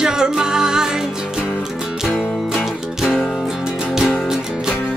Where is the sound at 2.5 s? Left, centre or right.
Centre.